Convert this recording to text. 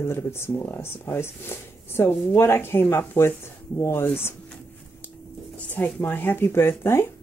A little bit smaller, I suppose. So what I came up with was to take my happy birthday.